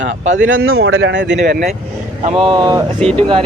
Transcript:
11 മോഡലാണ് ഇതിന് വരുന്നത്. അപ്പോൾ സീറ്റും.